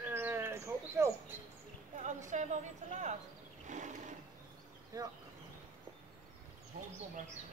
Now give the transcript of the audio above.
Ik hoop het wel. Ja, anders zijn we alweer te laat. Ja.